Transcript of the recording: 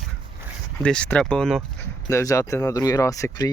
Десь треба воно де взяти на другий раз, як приїде.